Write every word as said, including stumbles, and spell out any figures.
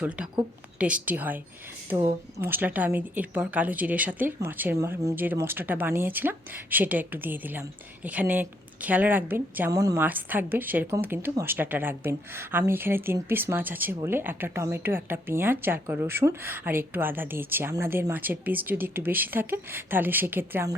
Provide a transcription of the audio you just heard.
ঝোলটা খুব টেস্টি হয়। তো মশলাটা আমি এরপর কালো জিরের সাথে মাছের যে মশলাটা বানিয়েছিলাম সেটা একটু দিয়ে দিলাম। এখানে খেয়াল রাখবেন, যেমন মাছ থাকবে সেরকম কিন্তু মশলাটা রাখবেন। আমি এখানে তিন পিস মাছ আছে বলে একটা টমেটো, একটা পেঁয়াজ, চার কোয়া রসুন আর একটু আদা দিয়েছি। আপনাদের মাছের পিস যদি একটু বেশি থাকে তাহলে সেক্ষেত্রে আমরা।